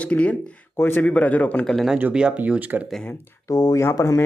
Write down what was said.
इसके लिए कोई से भी ब्राउज़र ओपन कर लेना है जो भी आप यूज करते हैं। तो यहाँ पर हमें।